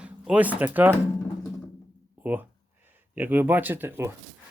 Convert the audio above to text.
Ось така. О, як ви бачите, о.